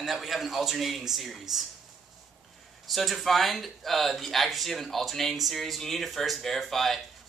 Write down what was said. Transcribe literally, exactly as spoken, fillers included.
And that we have an alternating series. So to find uh, the accuracy of an alternating series, you need to first verify